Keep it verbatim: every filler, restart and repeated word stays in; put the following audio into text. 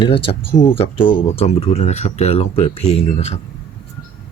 นี่เราจับคู่กับตัวอุปกรณ์บลูทูธแล้วนะครับ เดี๋ยวลองเปิดเพลงดูนะครับ